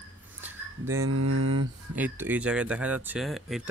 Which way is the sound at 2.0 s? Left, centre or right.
Centre.